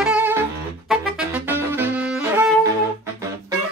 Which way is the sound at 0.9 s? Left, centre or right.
Centre.